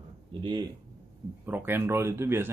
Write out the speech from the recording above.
Jadi rock and roll itu biasanya.